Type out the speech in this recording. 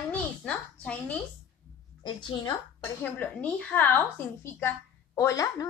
Chinese, ¿no? Chinese, el chino. Por ejemplo, ni hao significa hola, ¿no?